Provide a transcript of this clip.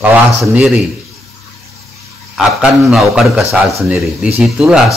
Lelah sendiri, akan melakukan kesalahan sendiri. Disitulah